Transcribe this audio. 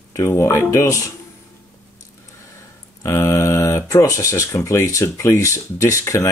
Do what it does. Process is completed. Please disconnect.